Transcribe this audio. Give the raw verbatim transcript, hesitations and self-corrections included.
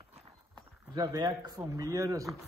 Das ist ein Werk von mir, das ich